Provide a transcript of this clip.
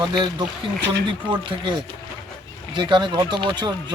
আমাদের দক্ষিণ চণ্ডীপুর থেকে যেখানে গত বছর